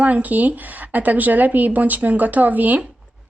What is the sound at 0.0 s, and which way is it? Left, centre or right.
Speech, right.